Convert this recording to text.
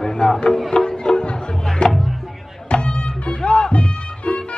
Nah.